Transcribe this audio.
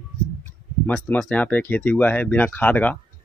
मस्त मस्त यहाँ पे खेती हुआ है बिना खाद का।